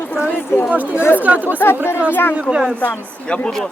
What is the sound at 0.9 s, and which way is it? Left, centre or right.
Speech, left.